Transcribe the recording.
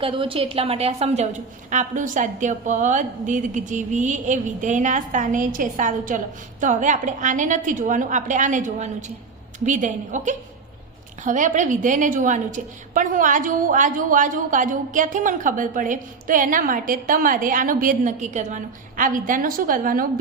કરવો છે એટલા માટે આ સમજાવું છું. આપણું સાધ્ય પદ દીર્ઘજીવી એ વિધેયના સ્થાને છે. સારું, ચલો, તો હવે આપણે આને નથી જોવાનું, આપણે આને જોવાનું છે, વિધેયને. ઓકે, હવે આપણે વિધેયને જોવાનું છે, પણ હું આ જોઉં, આ જોઉં, આ જોઉં, આ જોઉં, ક્યાંથી મને ખબર પડે? તો એના માટે તમારે આનો ભેદ નક્કી કરવાનો. આ વિધાનનો શું કરવાનો?